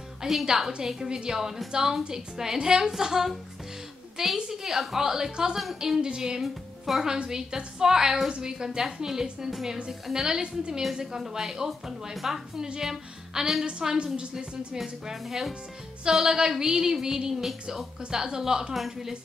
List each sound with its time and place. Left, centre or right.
0.2 s speech: centre
4.4 s a woman's voice: centre
13.7 s a woman's voice: right
14.8 s a woman's voice: centre